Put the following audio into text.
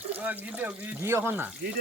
ঘি দেও, ঘি। ঘি অখন না।